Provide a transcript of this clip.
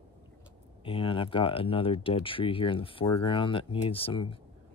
And I've got another dead tree here in the foreground that needs some